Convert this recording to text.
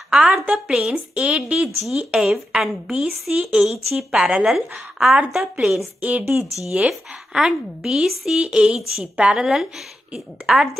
Are the planes ADGF and BCHE parallel? Are the planes ADGF and BCHE parallel? Are